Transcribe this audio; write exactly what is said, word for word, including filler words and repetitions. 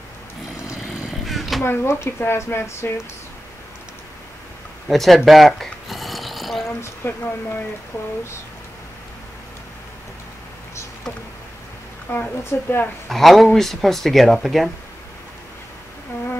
Might as well keep the hazmat suits. Let's head back. Alright, I'm just putting on my clothes. Alright, let's head back. How are we supposed to get up again? Uh,